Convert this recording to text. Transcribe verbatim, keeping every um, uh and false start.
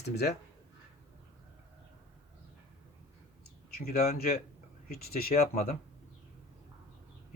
Testimize. Çünkü daha önce hiç de şey yapmadım.